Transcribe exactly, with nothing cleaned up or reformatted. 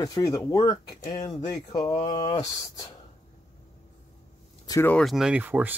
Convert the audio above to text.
Three that work, and they cost two dollars and ninety-four cents.